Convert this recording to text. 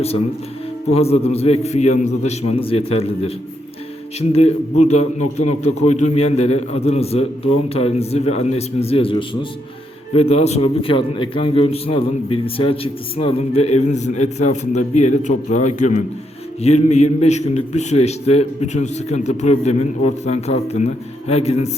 Bu hazırladığımız vekfi yanınızda taşımanız yeterlidir. Şimdi burada nokta nokta koyduğum yerlere adınızı, doğum tarihinizi ve anne isminizi yazıyorsunuz. Ve daha sonra bu kağıdın ekran görüntüsünü alın, bilgisayar çıktısını alın ve evinizin etrafında bir yere toprağa gömün. 20-25 günlük bir süreçte bütün sıkıntı, problemin ortadan kalktığını, herkesin